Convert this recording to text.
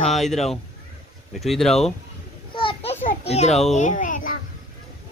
हाँ इधर आओ मिठू, इधर आओ, इधर आओ।